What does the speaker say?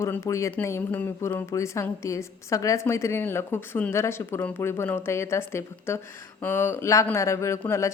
पुरणपोळी येत नाही म्हणून मी पुरणपोळी सांगते. सगळ्याच मैत्रिणींना खूप सुंदर अशी पुरणपोळी बनवता येत असते, फक्त लागणारा वेळ कुणाला.